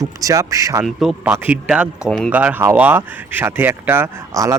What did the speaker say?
চুপচাপ শান্ত পাখির ডাক, গঙ্গার হাওয়া, সাথে একটা আলাদা।